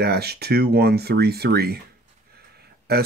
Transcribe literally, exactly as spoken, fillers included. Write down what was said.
two one three three.